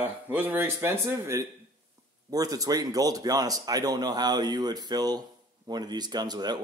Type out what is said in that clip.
It wasn't very expensive. It worth its weight in gold, to be honest. I don't know how you would fill one of these guns without